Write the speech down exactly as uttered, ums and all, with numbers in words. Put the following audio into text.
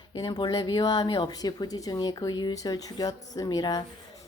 이는 본래 미워함이 없이 부지중이 그 이웃을 죽였음이라.